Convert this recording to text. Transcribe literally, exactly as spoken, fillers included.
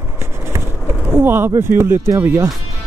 वहाँ पे फ्यूल लेते हैं भैया।